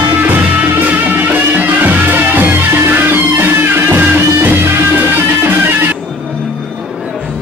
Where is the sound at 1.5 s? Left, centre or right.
Right.